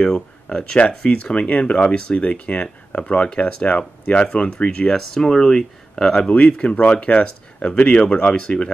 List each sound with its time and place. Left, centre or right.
0.0 s a sound: centre
1.3 s speech: left
4.9 s speech: centre
6.2 s speech: left